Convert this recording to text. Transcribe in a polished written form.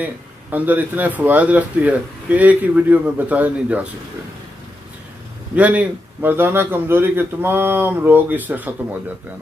अंदर इतने फ़वाइद रखती है कि एक ही वीडियो में बताए नहीं जा सकते। यानी मर्दाना कमज़ोरी के तमाम रोग इससे ख़त्म हो जाते हैं।